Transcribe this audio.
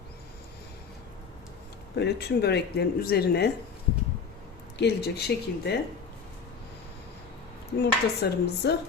Böyle tüm böreklerin üzerine gelecek şekilde yumurta sarımızı.